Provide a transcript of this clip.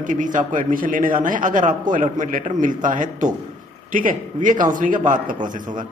के बीच आपको एडमिशन लेने जाना है, अगर आपको अलॉटमेंट लेटर मिलता है तो, ठीक है। ये काउंसलिंग के बाद का प्रोसेस होगा।